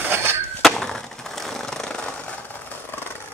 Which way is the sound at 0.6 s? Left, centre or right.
Centre.